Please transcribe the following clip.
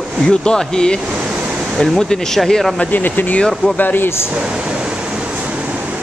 يضاهي المدن الشهيرة مدينة نيويورك وباريس.